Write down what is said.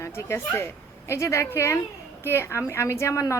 ঠিক আছে। এই যে দেখেন কে আমি যে আমার।